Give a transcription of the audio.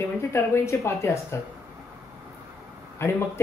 म्हणजे टर्बाईनचे पाते असतात आणि मग.